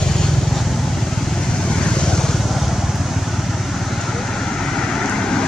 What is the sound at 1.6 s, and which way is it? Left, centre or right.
Vehicle, left.